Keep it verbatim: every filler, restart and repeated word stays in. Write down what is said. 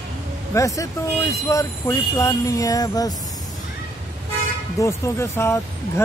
वैसे तो इस बार कोई प्लान नहीं है, बस दोस्तों के साथ घर।